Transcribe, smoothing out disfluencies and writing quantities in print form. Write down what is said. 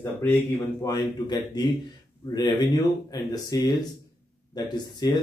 The break-even point to get the revenue and the sales, that is sales.